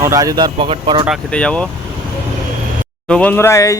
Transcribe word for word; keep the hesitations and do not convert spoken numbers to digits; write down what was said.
রাজুদার pocket পরোটা খেতে যাব। তো বন্ধুরা, এই।